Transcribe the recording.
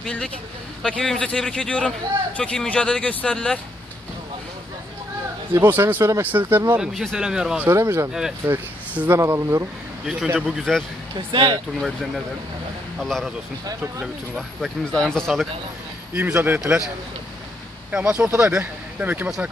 Bildik. Rakibimizi tebrik ediyorum. Çok iyi mücadele gösterdiler. İbo, senin söylemek istediklerin var mı? Ben bir şey söylemiyorum abi. Söylemeyeceğim. Evet. Peki. Sizden alalım yorum. İlk önce bu güzel turnuvayı düzenlerden Allah razı olsun. Çok güzel bir turnuva. Rakibimiz de ayağınıza sağlık. İyi mücadele ettiler. Ya maç ortadaydı. Demek ki maçın